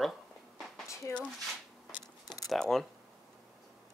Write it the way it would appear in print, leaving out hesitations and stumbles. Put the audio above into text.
Two. That one.